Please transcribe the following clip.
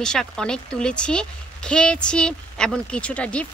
শাক অনেক তুলেছি, খেয়েছি এবং কিছুটা ডিপ।